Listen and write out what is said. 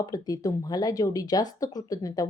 प्रती तुम्हाला जेवढी जास्त कृतज्ञता.